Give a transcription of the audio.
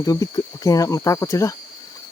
Tubig, okay na matakot sila.